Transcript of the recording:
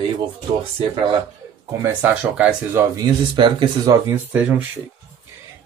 Aí vou torcer para ela começar a chocar esses ovinhos. Espero que esses ovinhos estejam cheios.